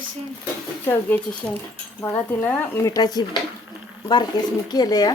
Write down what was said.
शेवग्याची शेंग बघा, तिनं मिठाची बारकेस मी केलं या.